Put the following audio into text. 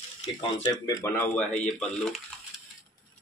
के कॉन्सेप्ट में बना हुआ है ये पल्लू।